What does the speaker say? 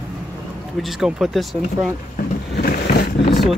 We're just gonna put this in front so.